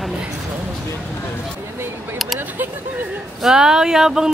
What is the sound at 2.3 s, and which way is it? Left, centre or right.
Speech, right.